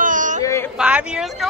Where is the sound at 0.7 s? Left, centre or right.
Centre.